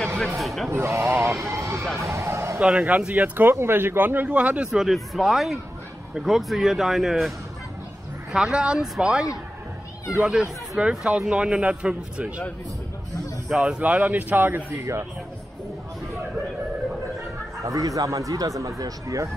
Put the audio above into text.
Jetzt witzig, ne? Ja. So, dann kannst du jetzt gucken, welche Gondel du hattest. Du hattest zwei. Dann guckst du hier deine Karre an, zwei. Und du hattest 12.950. Ja, ist leider nicht Tagessieger. Ja, wie gesagt, man sieht das immer sehr schwer.